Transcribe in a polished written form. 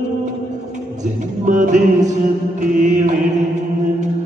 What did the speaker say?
ജന്മദേശത്തെ വെടിഞ്ഞ്.